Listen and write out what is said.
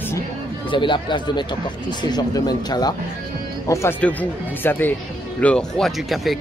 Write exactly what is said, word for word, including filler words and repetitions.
Vous avez la place de mettre encore tous ces genres de mannequins-là. En face de vous, vous avez le roi du café.